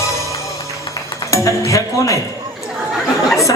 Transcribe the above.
ह्या कोण आहेत?